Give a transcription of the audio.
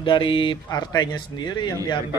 Dari partainya sendiri yang diambil.